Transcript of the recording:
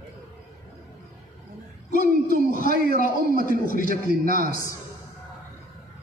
Kuntum khaira ummatin ukhrijat linnas.